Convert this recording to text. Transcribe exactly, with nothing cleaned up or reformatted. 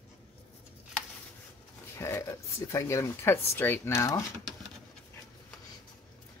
Okay, let's see if I can get them cut straight now.